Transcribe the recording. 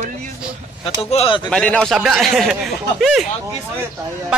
Katugo. Madinaw sabda.